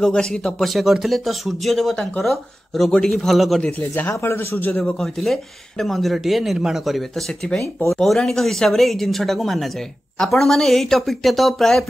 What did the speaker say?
ଆସିକି ତପସ୍ୟା କରିଥିଲେ। ତ ସୂର୍ଯ୍ୟଦେବ ତାଙ୍କର ରୋଗଟିକି ଭଲ କରିଦେଇଥିଲେ, ଯାହାଫଳରେ ସୂର୍ଯ୍ୟଦେବ କହିଥିଲେ ଗୋଟେ ମନ୍ଦିରଟିଏ ନିର୍ମାଣ କରିବେ। ତ ସେଥିପାଇଁ ପୌରାଣିକ ହିସାବରେ ଏଇ ଜିନିଷଟାକୁ ମାନାଯାଏ। ଆପଣମାନେ ଏଇ ଟପିକଟା ତ ପ୍ରାୟ।